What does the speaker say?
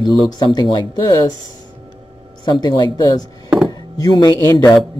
Looks something like this, something like this. You may end up